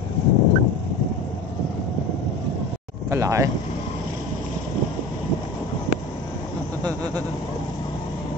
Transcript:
Ka la e.